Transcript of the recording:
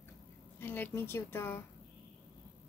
And let me give the